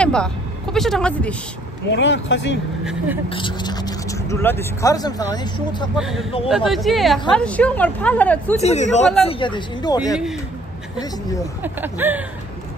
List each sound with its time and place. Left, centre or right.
0.0 s speech: centre
1.9 s speech: left
2.8 s a woman's voice: centre
3.3 s speech: centre
5.9 s a woman's voice: centre
8.5 s speech: left
11.6 s speech: centre